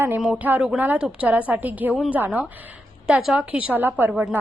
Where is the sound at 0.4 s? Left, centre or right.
Right.